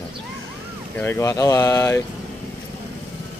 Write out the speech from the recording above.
Kaway, kaway.